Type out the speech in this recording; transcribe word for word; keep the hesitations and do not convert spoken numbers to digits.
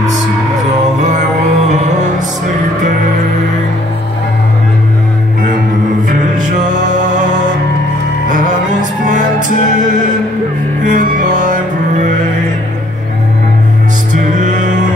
It seems all I was sleeping, and the vision that was planted in my brain still.